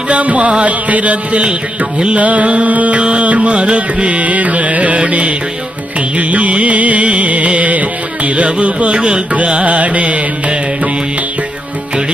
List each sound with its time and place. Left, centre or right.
0.1 s music: right
3.0 s music: right
8.9 s music: right